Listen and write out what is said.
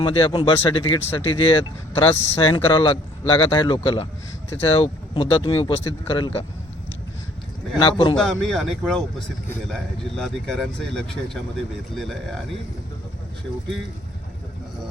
मध्ये आपण बर्थ सर्टिफिकेटसाठी जे त्रास सहन करावा लागत आहे लोकांना, त्याचा मुद्दा तुम्ही उपस्थित करेल का? नाही, हा नागपूर मुद्दा आम्ही अनेक वेळा उपस्थित केलेला आहे. जिल्हाधिकाऱ्यांचंही लक्ष याच्यामध्ये वेधलेलं आहे आणि शेवटी.